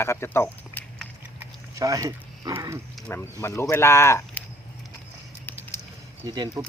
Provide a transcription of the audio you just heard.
ครับจะตก ใช่ เหมือนรู้เวลา เย็นๆปุ๊บ